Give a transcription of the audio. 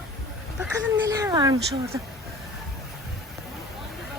Bakalım neler varmış orada.